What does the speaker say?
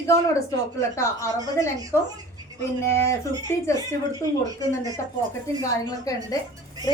Gown ഇവിടെ സ്റ്റോക്കുള്ള കേട്ടോ. 60 ലെങ്ത്തും പിന്നെ 50 ചെസ്റ്റ് വിടുത്തും കൊടുക്കുന്നുണ്ട് കേട്ടോ. പോക്കറ്റും കാര്യങ്ങളൊക്കെ ഉണ്ട്.